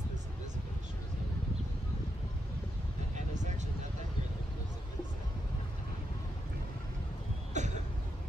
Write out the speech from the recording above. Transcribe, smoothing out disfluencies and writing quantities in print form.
This sure as hell. And it's actually not that great because.